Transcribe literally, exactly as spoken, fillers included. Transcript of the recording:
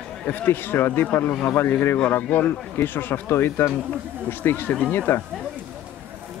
Ευτύχησε ο αντίπαλος να βάλει γρήγορα γκολ και ίσως αυτό ήταν που στοίχησε την ήττα.